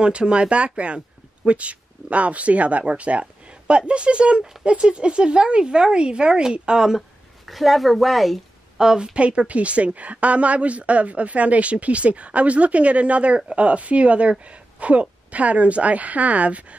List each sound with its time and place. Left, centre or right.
0.0 s speech: right
7.0 s speech: centre
8.7 s a woman's voice: right
9.1 s speech: right